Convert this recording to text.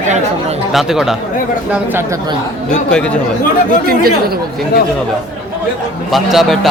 দাঁতে কটা? দুধ কয় কেজি হবে? 3 কেজি। 3 কেজি হবে। বাচ্চা বেটা?